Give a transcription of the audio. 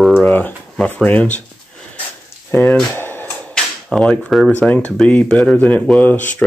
My friends, and I like for everything to be better than it was straight.